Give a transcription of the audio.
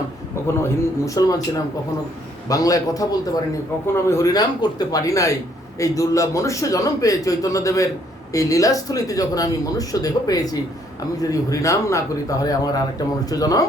কখনো মুসলমান ছিলাম, কখনো বাংলায় কথা বলতে পারিনি, কখনো আমি হরিনাম করতে পারি নাই। এই দুর্লভ মনুষ্য জন্ম পেয়ে চৈতন্যদেবের এই লীলাস্থলীতে যখন আমি মনুষ্য দেহ পেয়েছি, আমি যদি হরিনাম না করি তাহলে আমার আর একটা মনুষ্য জন্ম।